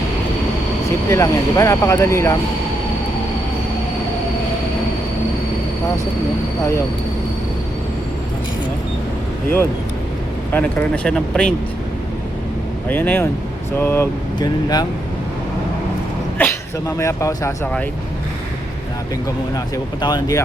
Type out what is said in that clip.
Simple lang yan, di ba? Napakadali lang. Pasok nyo. Ayaw. Pasok nyo. Ayun. Nagkaroon na siya ng print. Ayun na yun. So, ganun lang. So, mamaya pa ako sasakay. Hanapin ko muna kasi pupunta ako ng Diak.